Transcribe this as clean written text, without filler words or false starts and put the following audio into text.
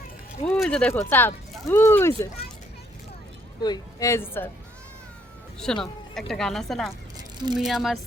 ওই যে দেখো চাঁদ, ওই যে, ওই এই যে চাঁদ। শোনো, একটা গান আছে না, তুমি আমার।